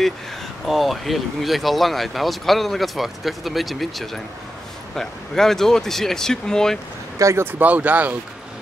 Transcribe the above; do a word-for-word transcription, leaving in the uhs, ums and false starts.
Oh, heerlijk. Die moest echt al lang uit. Maar hij was ook harder dan ik had verwacht. Ik dacht dat het een beetje een windje zou zijn. Nou ja, we gaan weer door. Het is hier echt super mooi. Kijk dat gebouw daar ook.